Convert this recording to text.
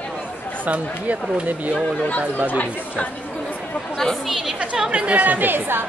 San Pietro Nebiolo d'Alba de Luce. Ma sì, li facciamo prendere la mesa.